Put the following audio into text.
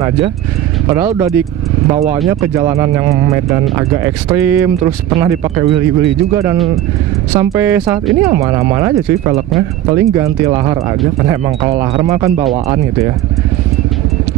Aja. Padahal udah dibawanya ke jalanan yang medan agak ekstrim, terus pernah dipakai wheelie-wheelie juga, dan sampai saat ini aman-aman aja sih velgnya. Paling ganti lahar aja, karena emang kalau lahar mah kan bawaan gitu ya.